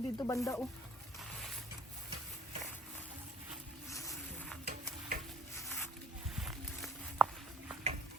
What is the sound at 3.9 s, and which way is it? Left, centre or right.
Vehicle, centre.